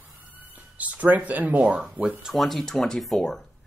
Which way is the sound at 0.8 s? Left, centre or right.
Right.